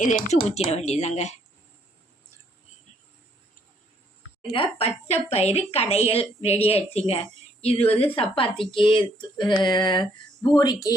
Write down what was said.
இதை எடுத்து ஊற்றிட வேண்டியதுதாங்க. பச்சை பயிறு கடையல் ரெடி ஆயிடுச்சுங்க. இது வந்து சப்பாத்திக்கு, பூரிக்கு.